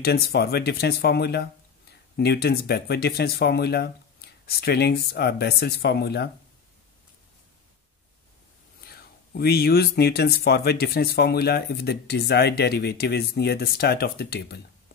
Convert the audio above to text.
Newton's forward difference formula, Newton's backward difference formula, Strilling's or Bessel's formula. We use Newton's forward difference formula if the desired derivative is near the start of the table.